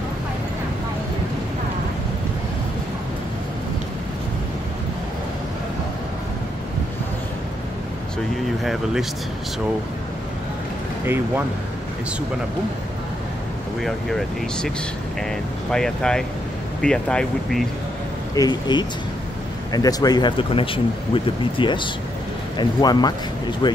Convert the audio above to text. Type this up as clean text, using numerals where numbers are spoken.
So here you have a list. So A1 is Suvarnabhumi. We are here at A6, and Phaya Thai would be A8, and that's where you have the connection with the BTS. And Hua Mak is where